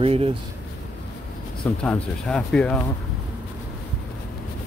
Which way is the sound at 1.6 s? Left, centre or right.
Centre.